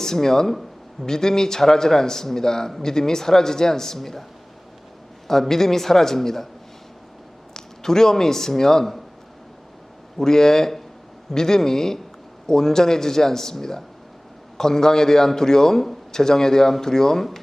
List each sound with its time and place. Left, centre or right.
0.0 s a man's voice: centre
5.3 s a man's voice: centre
7.5 s speech: centre
10.2 s a man's voice: centre